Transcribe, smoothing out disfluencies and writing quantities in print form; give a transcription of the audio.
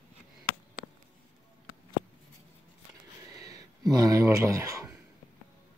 Bueno, ahí os lo dejo.